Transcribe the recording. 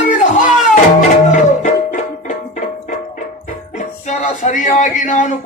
ಹಾಳಾಗುವುದು. ಉತ್ತರ ಸರಿಯಾಗಿ ನಾನು.